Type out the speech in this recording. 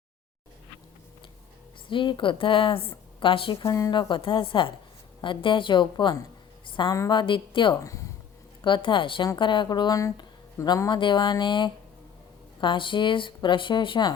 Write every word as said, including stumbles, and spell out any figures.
श्री कथा काशीखंड कथासार अध्याय चौपन्न. सांबादित्य कथा. शंकराकडून ब्रह्मदेवाने काशीस प्रशंसा.